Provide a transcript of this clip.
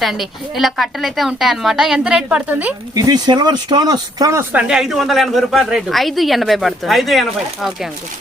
అండి. ఇలా కట్టలు అయితే ఉంటాయి అనమాట. ఎంత రేట్ పడుతుంది? ఇది సిల్వర్ స్టోన్ వస్తుంది, 580 రూపాయలు రేటు. 580 పడుతుంది. 580. Okay uncle.